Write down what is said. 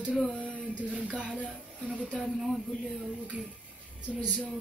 قلت له انت بترجعها؟ لا أنا كنت قاعد هنا، هو بيقول لي هو كده. قلت له إزاي هو؟